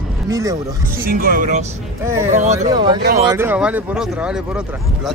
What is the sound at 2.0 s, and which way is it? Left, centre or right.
Speech, centre.